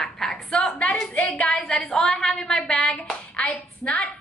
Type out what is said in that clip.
Backpack. So that is it, guys. That is all I have in my bag. It's not